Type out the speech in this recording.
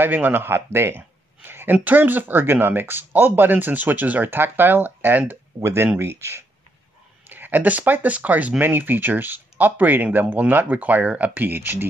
Driving on a hot day. In terms of ergonomics, all buttons and switches are tactile and within reach. And despite this car's many features, operating them will not require a PhD.